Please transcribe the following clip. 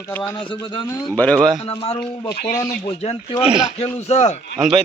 કરવાના છે બધાને. બરોબર. અને અમારું બપોરાનું ભોજન તેવા જ રાખેલું છે. અને ભાઈ.